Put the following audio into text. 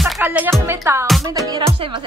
Akala niya kung may tao, may nag-irashimasu.